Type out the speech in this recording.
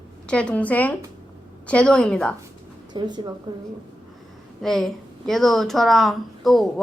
제 동생 제동입니다. 제임스 마크로. 네, 얘도 저랑 또.